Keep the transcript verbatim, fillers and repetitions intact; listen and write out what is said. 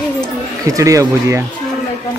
खिचड़ी और भुजिया।